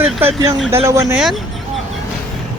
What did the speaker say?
105 yung dalawa na yan?